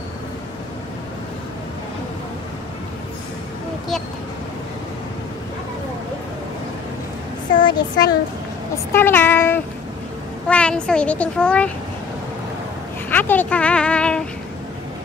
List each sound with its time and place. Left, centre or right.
7.6 s a child's voice: centre
13.1 s speech: centre